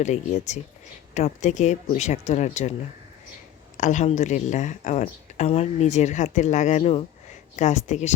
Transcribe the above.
চলে গিয়েছি টব থেকে পুঁই শাক তোলার জন্য। আলহামদুলিল্লাহ, আমার নিজের হাতে লাগানো গাছ থেকে।